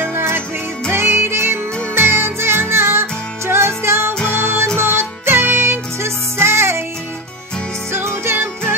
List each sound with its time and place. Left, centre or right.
0.0 s music: right
7.9 s music: right